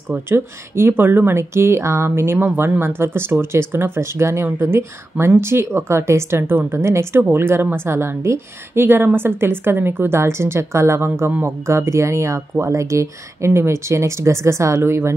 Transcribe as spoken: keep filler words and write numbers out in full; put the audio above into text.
చేసుకోవచ్చు. ఈ పళ్ళు మనకి minimum one month వరకు స్టోర్ చేసుకున్న ఫ్రెష్గానే ఉంటుంది, మంచి ఒక టేస్ట్ అంటూ ఉంటుంది. నెక్స్ట్ హోల్ గరం మసాలా అండి. ఈ గరం మసాలా తెలుసు కదా మీకు, దాల్చిన చెక్క, లవంగం, మొగ్గ, బిర్యానీ ఆకు, అలాగే ఎండుమిర్చి, నెక్స్ట్ గసగసాలు ఇవన్నీ.